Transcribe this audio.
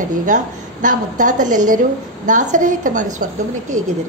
నా ముత్తాతలెల్లరూ నాశరహితమగు స్వర్గమునకి ఎగిదిరి.